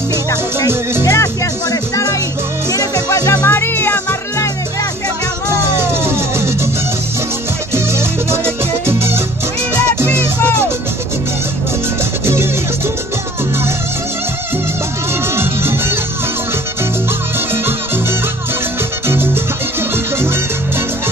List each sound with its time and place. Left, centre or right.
1.0 s music: left
3.4 s music: left
5.5 s music: right
7.7 s music: right
15.3 s music: right
19.0 s music: right